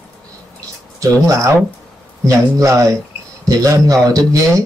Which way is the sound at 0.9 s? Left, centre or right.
Right.